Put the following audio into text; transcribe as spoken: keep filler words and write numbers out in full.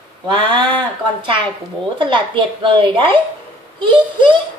Wow, con trai của bố thật là tuyệt vời đấy. Hi hi.